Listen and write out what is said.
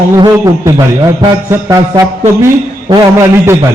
সংগ্রহ করতে পারি, অর্থাৎ তার সফট কপি ও আমরা নিতে পারি।